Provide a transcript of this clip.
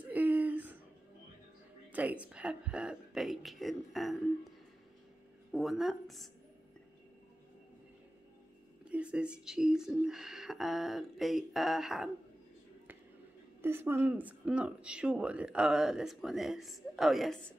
Is dates, pepper, bacon and walnuts. This is cheese and ham. This one's not sure what this one is. Oh yes,